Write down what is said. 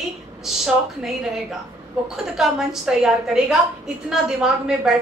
शौक नहीं रहेगा, वो खुद का मंच तैयार करेगा। इतना दिमाग में बैठ।